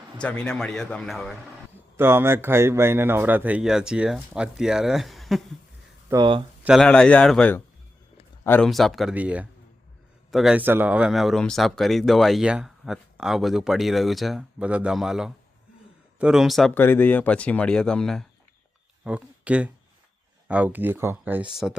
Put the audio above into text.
જમીને મળીએ તમને હવે. તો અમે ખાઈ બાઈને નવરા થઈ ગયા છીએ અત્યારે. તો ચાલ હેડ, આવી યાર ભાઈ, આ રૂમ સાફ કરી દઈએ. તો ગાઈસ, ચલો હવે અમે રૂમ સાફ કરી દઉં. આવી ગયા, આ બધું પડી રહ્યું છે, બધો દમાલો. તો રૂમ સાફ કરી દઈએ, પછી મળીએ તમને. ઓકે, આવું દેખો ગાઈસ.